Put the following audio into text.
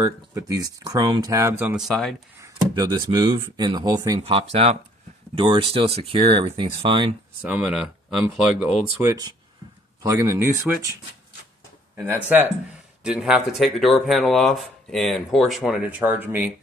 But these chrome tabs on the side, they'll just move and the whole thing pops out. Door is still secure, everything's fine. So I'm gonna unplug the old switch, plug in the new switch, and that's that. Didn't have to take the door panel off, and Porsche wanted to charge me.